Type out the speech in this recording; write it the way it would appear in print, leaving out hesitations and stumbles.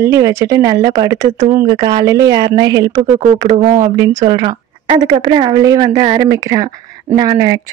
தள்ளி வச்சுட்டு நல்லா படுத்து தூங்கு, காலையில் யாருன்னா ஹெல்ப்புக்கு கூப்பிடுவோம் அப்படின்னு சொல்கிறான். அதுக்கப்புறம் அவளே வந்து ஆரம்பிக்கிறான், நான்.